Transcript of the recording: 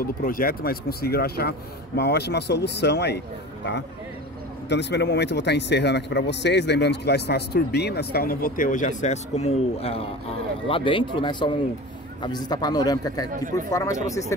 Do projeto, mas conseguiram achar uma ótima solução aí, tá? Então nesse primeiro momento eu vou estar encerrando aqui para vocês, lembrando que lá estão as turbinas, tá? Eu não vou ter hoje acesso como lá dentro, né? Só a visita panorâmica que é aqui por fora, mas para vocês terem